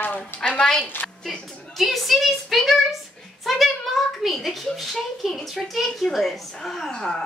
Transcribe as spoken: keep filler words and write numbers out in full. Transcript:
I might... Do, do you see these fingers? It's like they mock me. They keep shaking. It's ridiculous. Ah.